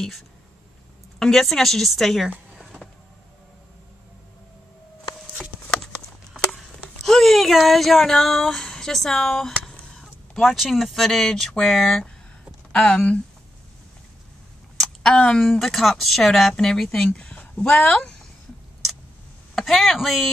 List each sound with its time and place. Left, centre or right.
1.2 s speech: centre
7.0 s speech: centre
12.7 s speech: left
15.0 s speech: centre
15.4 s speech: centre
17.2 s a sound: left
19.5 s speech: centre